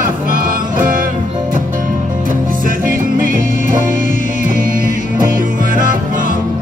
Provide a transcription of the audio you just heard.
Father, he said he'd meet me when I come.